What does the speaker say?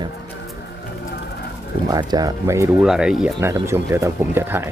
ผมอาจจะไม่รู้รายละเอียดนะท่านผู้ชมเดี๋ยวแต่ผมจะถ่าย